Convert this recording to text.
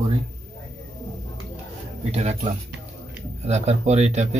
পরে এটা রাখলাম, রাখার পরে এটাকে।